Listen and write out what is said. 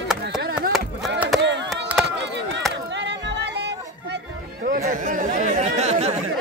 La cara no.